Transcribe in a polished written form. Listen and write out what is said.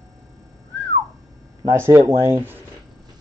Nice hit, Wayne.